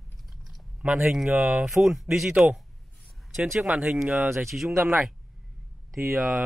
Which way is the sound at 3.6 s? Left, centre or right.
Centre.